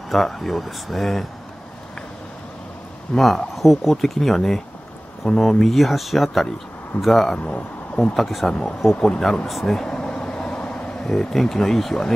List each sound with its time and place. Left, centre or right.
0.1 s speech: centre
3.1 s speech: centre
3.5 s speech: centre
7.3 s speech: left
8.1 s speech: centre
9.0 s speech: centre
9.5 s speech: centre
9.8 s vehicle: centre